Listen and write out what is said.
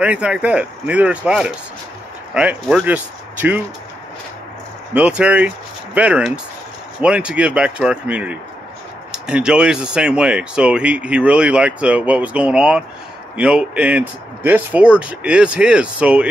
Or anything like that. Neither is Gladdis, right? We're just two military veterans wanting to give back to our community. And Joey is the same way. So he really liked what was going on, you know, and this forge is his. So